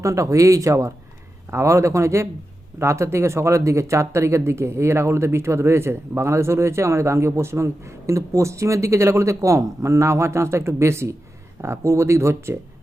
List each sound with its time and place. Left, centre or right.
0.0 s speech: right